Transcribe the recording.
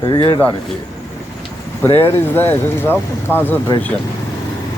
చేయడానికి. Prayer is the essence of concentration.